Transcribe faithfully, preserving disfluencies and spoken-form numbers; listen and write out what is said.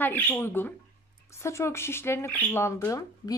Her ipe uygun. Saç örgü şişlerini kullandığım.